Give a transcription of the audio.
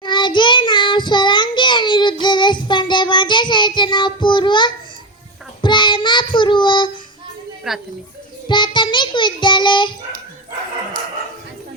माझे नाव स्वरांगी अनिरुद्ध देशपांडे. माझ्या शाळेचे नाव पूर्व प्रायमा पूर्व प्राथमिक प्राथमिक विद्यालय.